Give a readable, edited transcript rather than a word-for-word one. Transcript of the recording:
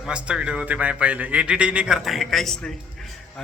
मस्त व्हिडिओ होते माझे पहिले, एडिटही नाही करता हे, काहीच नाही.